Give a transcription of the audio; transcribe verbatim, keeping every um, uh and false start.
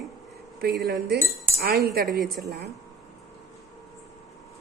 இப்போ இதில் வந்து ஆயில் தடவி வச்சிடலாம்.